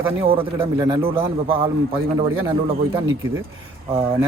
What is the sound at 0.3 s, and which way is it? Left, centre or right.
A man's voice, right.